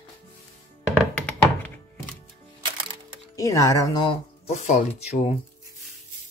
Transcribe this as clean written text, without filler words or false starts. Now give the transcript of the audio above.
I naravno posolit ću.